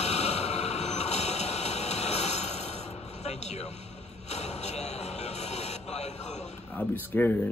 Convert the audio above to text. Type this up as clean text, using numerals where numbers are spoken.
Thank you. I'll be scared.